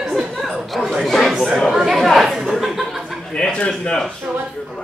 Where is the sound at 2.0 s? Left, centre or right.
Centre.